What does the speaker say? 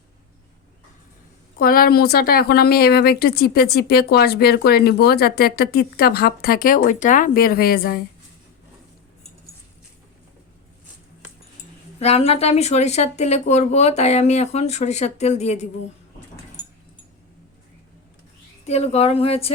কলার মোচাটা এখন আমি এভাবে একটু চিপে চিপে কষ বের করে নিব, যাতে একটা তিতকা ভাব থাকে ওইটা বের হয়ে যায়। রান্নাটা আমি সরিষার তেলে করব, তাই আমি এখন সরিষার তেল দিয়ে দিব। তেল গরম হয়েছে।